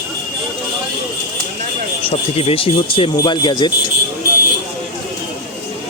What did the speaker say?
সব থেকে বেশি হচ্ছে মোবাইল গ্যাজেট।